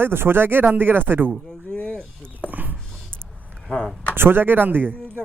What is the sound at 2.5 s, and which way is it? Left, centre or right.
Dog, right.